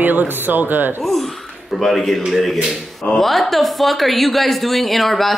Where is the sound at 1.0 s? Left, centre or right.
Centre.